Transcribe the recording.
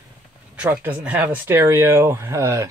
Truck doesn't have a stereo.